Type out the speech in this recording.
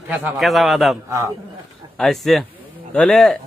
Kesa badam. Há. Aiccé. Tóile.